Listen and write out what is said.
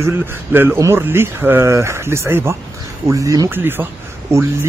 الأمور اللي صعيبة واللي مكلفة واللي.